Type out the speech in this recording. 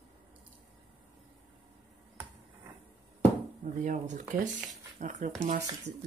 Ad yaweḍ lkas. Aql-i uqmeɣ-as